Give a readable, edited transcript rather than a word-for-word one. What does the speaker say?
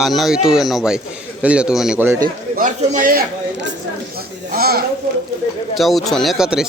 આ નવી તુવેરનો ભાઈ, જોઈ લો તુવેરની ક્વોલિટી. 1431.